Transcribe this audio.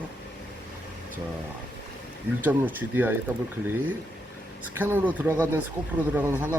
자, 1.6 GDI 더블 클릭. 스캐너로 들어가든 scope로 들어가든 상관.